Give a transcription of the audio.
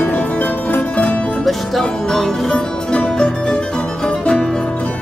Mas tão longe.